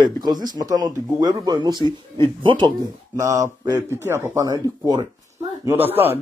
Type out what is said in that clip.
Because this matter not dey go where everybody know say both of them na pikin and papa na dey quarrel. You understand?